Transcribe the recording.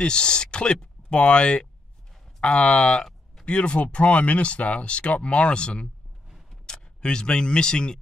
This clip by beautiful Prime Minister Scott Morrison, who's been missing